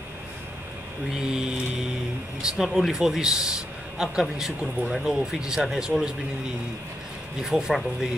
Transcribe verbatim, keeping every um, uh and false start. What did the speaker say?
We it's not only for this upcoming Sukuna Bowl. I know Fiji Sun has always been in the, the forefront of the.